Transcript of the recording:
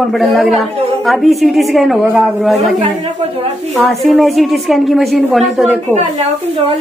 पड़ने लग रहा। अभी सीटी स्कैन होगा अग्रवाल जाके। हांसी में सीटी स्कैन की मशीन कोनी तो देखो।